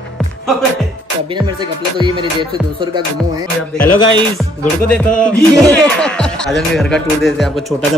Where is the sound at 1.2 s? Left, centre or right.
Centre.